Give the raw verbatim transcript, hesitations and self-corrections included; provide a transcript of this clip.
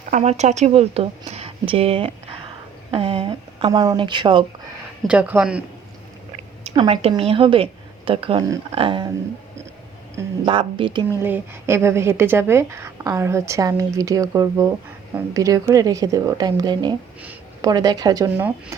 আমার চাচি বলতো যে আমার অনেক শখ, যখন আমার একটা মেয়ে হবে তখন বাপ বেটি মিলে এভাবে হেঁটে যাবে, আর হচ্ছে আমি ভিডিও করব, ভিডিও করে রেখে দেবো টাইমলাইনে পরে দেখার জন্য।